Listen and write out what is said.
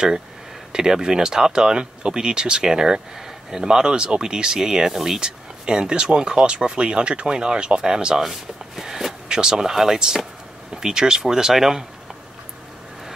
Today I'll be reviewing this Topdon OBD2 scanner, and the model is obdcan Elite, and this one costs roughly $120 off Amazon. Show some of the highlights and features for this item.